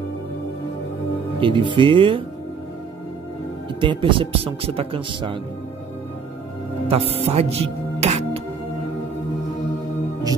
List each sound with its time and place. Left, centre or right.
1.4 s speech: centre
3.8 s speech: centre
6.9 s speech: right